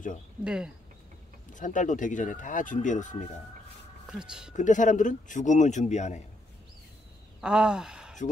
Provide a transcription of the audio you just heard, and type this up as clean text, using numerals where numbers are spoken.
네. 산딸도 되기 전에 다 준비해 놓습니다. 그렇지. 근데 사람들은 죽음은 준비 안 해요. 아.